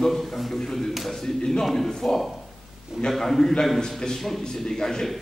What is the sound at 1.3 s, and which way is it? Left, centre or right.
Speech, centre.